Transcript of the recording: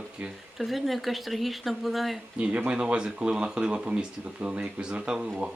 То видно, якась трагічна була. Ні, я маю на увазі, коли вона ходила по місті, тобто на неї якось звертали увагу.